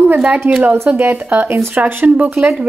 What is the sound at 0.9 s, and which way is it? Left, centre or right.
Speech, right.